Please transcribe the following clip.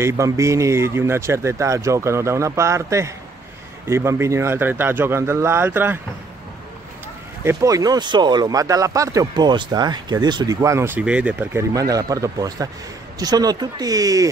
I bambini di una certa età giocano da una parte, i bambini di un'altra età giocano dall'altra. E poi non solo, ma dalla parte opposta, che adesso di qua non si vede perché rimane dalla parte opposta, ci sono tutti